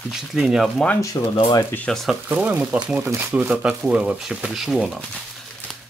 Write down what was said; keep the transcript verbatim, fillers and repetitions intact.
Впечатление обманчиво. Давайте сейчас откроем и посмотрим, что это такое вообще пришло нам.